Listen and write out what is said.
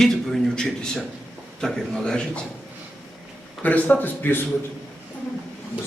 Діти повинні вчитися так, як належиться, перестати списувати. Бо